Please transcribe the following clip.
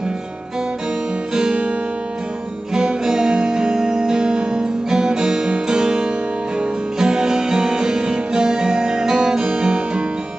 Keeping, keeping.